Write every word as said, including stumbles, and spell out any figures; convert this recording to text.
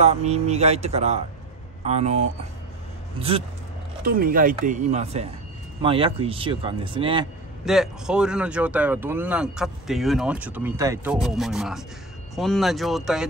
磨いてからあのずっと磨いていません。まあ約いっしゅうかんですね。で、ホイールの状態はどんなんかっていうのをちょっと見たいと思います。こんな状態。